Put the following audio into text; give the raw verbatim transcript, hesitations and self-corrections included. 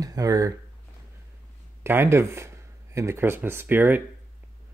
Or kind of in the Christmas spirit.